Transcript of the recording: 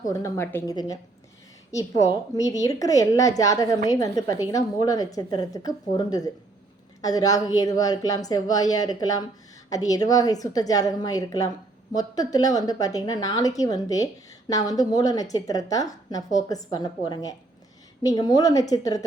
பொருந்த மாட்டேங்குதுங்க. இப்போது மீதி இருக்கிற எல்லா ஜாதகமே வந்து பார்த்திங்கன்னா மூல நட்சத்திரத்துக்கு பொருந்துது. அது ராகு எதுவாக இருக்கலாம், செவ்வாயாக இருக்கலாம், அது எதுவாக சுத்த ஜாதகமாக இருக்கலாம். மொத்தத்தில் வந்து பார்த்திங்கன்னா நாளைக்கு வந்து நான் வந்து மூல நட்சத்திரத்தை நான் ஃபோக்கஸ் பண்ண போகிறேங்க. நீங்கள் மூல நட்சத்திரத்தை.